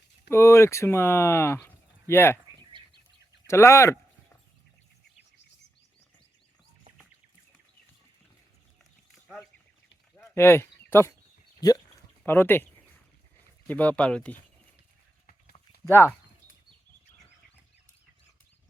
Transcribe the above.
ओ लक्ष्मा, ये चला. ए चल ये पार्वती, ही बघा पार्वती, जा.